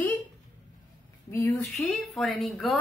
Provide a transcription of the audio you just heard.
We use she for any girl.